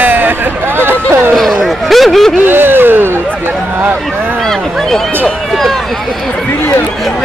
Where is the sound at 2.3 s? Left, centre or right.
Right.